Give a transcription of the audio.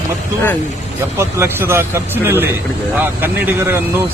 ಮತ್ತು 70 ಲಕ್ಷದ ಖರ್ಚಿನಲ್ಲಿ ಆ ಕನ್ನಡಿಗರನ್ನು.